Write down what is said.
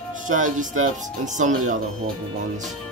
Strategy Steps, and so many other horrible ones.